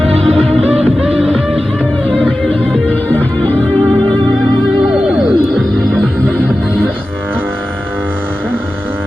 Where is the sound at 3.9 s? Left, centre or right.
Centre.